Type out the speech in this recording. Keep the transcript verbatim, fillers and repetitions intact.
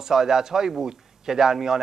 مساعدت هایی بود که در میان.